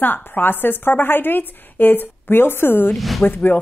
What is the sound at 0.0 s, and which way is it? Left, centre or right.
A woman's voice, left.